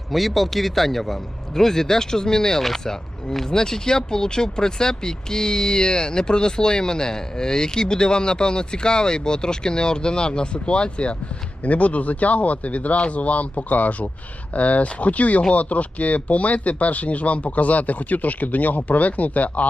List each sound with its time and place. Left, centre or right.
0.1 s a man's voice: centre; by 19.6 s left